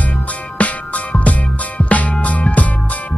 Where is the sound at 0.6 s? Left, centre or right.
Left.